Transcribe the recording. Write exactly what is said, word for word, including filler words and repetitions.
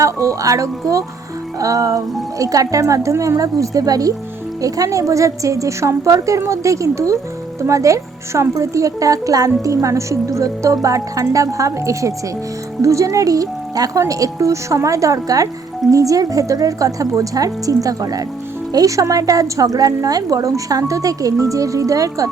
ও আরোগ্য এই কার্ডটার মাধ্যমে আমরা বুঝতে পারি। এখানে বোঝাচ্ছে যে সম্পর্কের মধ্যে কিন্তু তোমাদের সম্প্রতি একটা ক্লান্তি, মানসিক দূরত্ব বা ঠান্ডা ভাব এসেছে। দুজনেরই এখন একটু সময় দরকার নিজের ভেতরের কথা বোঝার, চিন্তা করার। এই সময়টা ঝগড়ার নয়, বরং শান্ত থেকে নিজের হৃদয়ের কথা।